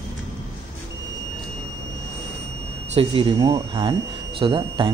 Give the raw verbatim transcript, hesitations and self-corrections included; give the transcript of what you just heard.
So if you remove hand, so the time.